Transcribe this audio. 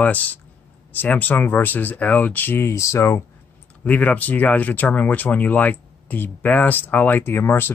Samsung versus LG. So leave it up to you guys to determine which one you like the best. I like the immersive.